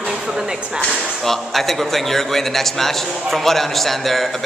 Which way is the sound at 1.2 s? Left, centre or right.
Centre.